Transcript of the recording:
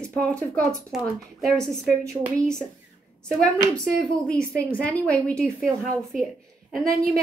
It's part of God's plan. There is a spiritual reason. So when we observe all these things anyway, we do feel healthier. And then you may